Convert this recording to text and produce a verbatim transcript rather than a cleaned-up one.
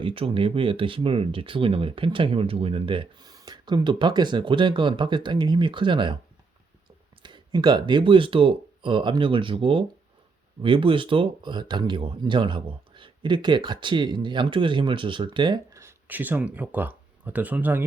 이쪽 내부에 어떤 힘을 이제 주고 있는 거죠. 팽창 힘을 주고 있는데, 그럼 또 밖에서 고장액강은 밖에서 당기는 힘이 크잖아요. 그러니까 내부에서도 어, 압력을 주고 외부에서도 어, 당기고 인장을 하고 이렇게 같이 양쪽에서 힘을 줬을 때 취성 효과, 어떤 손상이.